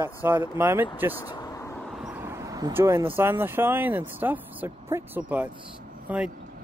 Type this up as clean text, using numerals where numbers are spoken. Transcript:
Outside at the moment, just enjoying the sunshine and stuff. So Pretzelbites, I